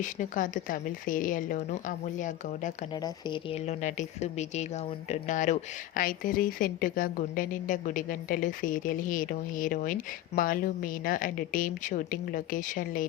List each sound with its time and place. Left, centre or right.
0.0 s a woman's voice: left
2.9 s a woman's voice: centre; by 13.1 s left